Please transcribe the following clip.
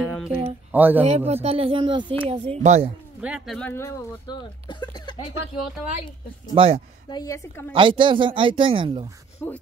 Oiga, pues estarle haciendo así, así. Vaya. Ve, hasta el más nuevo botó. Ey, Cuaqui, ¿cómo te va? Vaya. Ahí ténganlo.